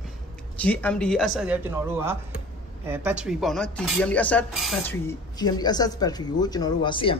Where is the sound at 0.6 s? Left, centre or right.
Centre.